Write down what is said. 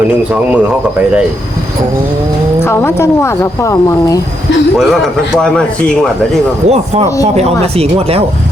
หนึ่งสองมื้อเฮาก็ไปได้ โอ้ เขามาจักงวดแล้วพ่อหม่องนี้ โอ้ยว่าก็ไปปล่อยมาสี่งวดแล้วดิว่า โอ้พ่อไปเอามาสี่งวดแล้ว